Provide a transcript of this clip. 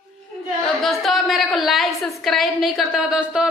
तो दोस्तों मेरे को लाइक सब्सक्राइब नहीं करते हो दोस्तों।